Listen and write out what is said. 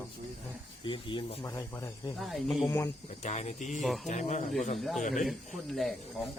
ตีนตีนบอก บ่ได้บ่ได้เด้มันบ่ม่วน กระจายในที่ใจมาก เรียน เปิดเลย คนแรกของ